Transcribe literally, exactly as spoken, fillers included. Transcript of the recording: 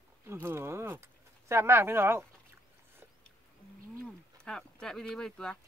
อือหือแซ่บมากพี่น้อง อืมครับแซ่บอีหลีบ่ตัว